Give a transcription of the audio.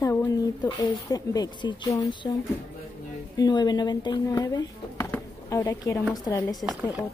Está bonito este Betsey Johnson, $9.99. Ahora quiero mostrarles este otro.